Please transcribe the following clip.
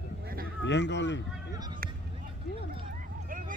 Bien, Colin.